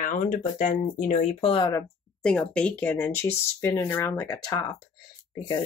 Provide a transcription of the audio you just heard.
But then, you know, you pull out a thing of bacon and she's spinning around like a top because